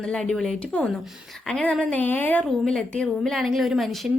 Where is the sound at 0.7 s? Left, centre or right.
Left.